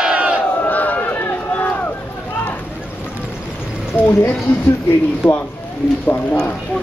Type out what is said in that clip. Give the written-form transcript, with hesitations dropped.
5年一次给你爽，你爽吗？